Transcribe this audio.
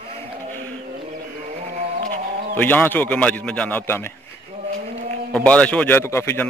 तो यहाँ से होकर मस्जिद में जाना होता है हमें, और बारिश हो जाए तो काफ़ी।